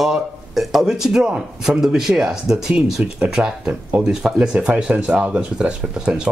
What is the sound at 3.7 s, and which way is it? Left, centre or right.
Speech, centre.